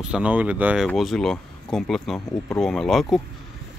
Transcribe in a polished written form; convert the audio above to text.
Ustanovili da je vozilo kompletno u prvome laku.